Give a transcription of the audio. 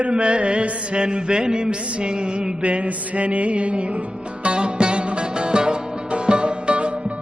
Görme sen benimsin, ben seninim.